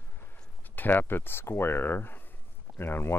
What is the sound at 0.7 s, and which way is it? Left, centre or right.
Speech, left.